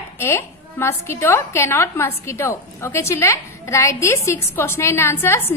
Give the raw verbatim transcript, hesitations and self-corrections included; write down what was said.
A mosquito cannot mosquito. Okay children, write these six question and answers.